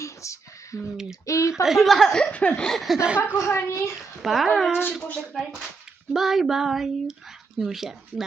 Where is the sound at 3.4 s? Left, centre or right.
Left.